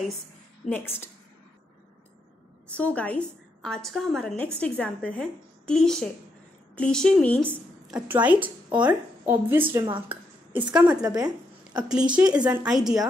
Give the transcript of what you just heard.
Next. So guys, आज का हमारा नेक्स्ट एग्जाम्पल है cliché. Cliché means a trite or obvious remark. इसका मतलब है a cliché is an idea.